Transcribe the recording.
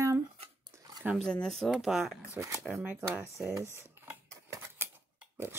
Comes in this little box, which are my glasses, which